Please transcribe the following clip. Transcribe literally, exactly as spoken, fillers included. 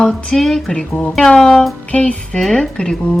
파우치, 그리고 헤어 케이스, 그리고